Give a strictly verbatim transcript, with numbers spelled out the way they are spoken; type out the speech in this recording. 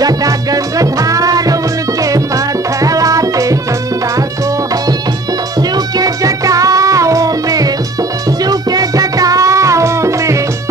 जटा गंगधार उनके माथवा पे चंदा सोहे। शिव के जटाओं में, शिव के जटाओं में।